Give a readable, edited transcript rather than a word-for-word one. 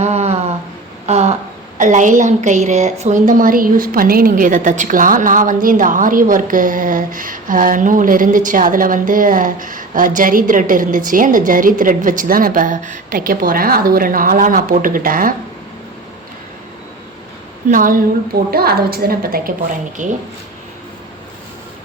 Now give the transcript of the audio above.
லைலான் கயிறு, ஸோ இந்த மாதிரி யூஸ் பண்ணி நீங்கள் இதை தைச்சிக்கலாம். நான் வந்து இந்த ஆரி ஒர்க்கு நூல் இருந்துச்சு, அதில் வந்து ஜரி த்ரெட் இருந்துச்சு. அந்த ஜரி த்ரெட் வச்சு தான் நான் இப்போ தைக்க போகிறேன். அது ஒரு நாலாக நான் போட்டுக்கிட்டேன். 4 நூல் போட்டு அதை வச்சு தான் நான் இப்போ தைக்க போகிறேன் இன்றைக்கி.